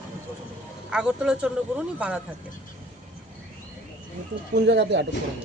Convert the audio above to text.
Agartala Chandrapur উনি ভাড়া থাকেন। কোন জায়গাতে আটক করা?